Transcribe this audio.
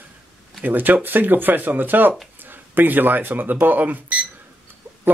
It lit up, single press on the top, brings your lights on at the bottom.